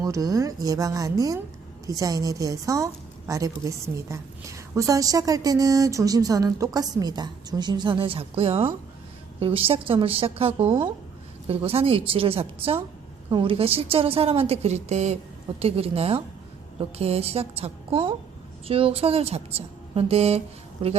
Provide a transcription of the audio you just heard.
경우를 예방하는 디자인에 대해서 말해 보겠습니다. 우선 시작할 때는 중심선은 똑같습니다. 중심선을 잡고요. 그리고 시작점을 시작하고 그리고 선의 위치를 잡죠. 그럼 우리가 실제로 사람한테 그릴 때 어떻게 그리나요? 이렇게 시작 잡고 쭉 선을 잡죠. 그런데 우리가